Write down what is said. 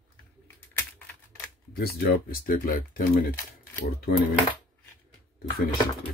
This job is take like 10 minutes or 20 minutes to finish it.